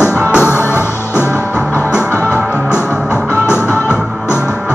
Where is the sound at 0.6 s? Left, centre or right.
Left.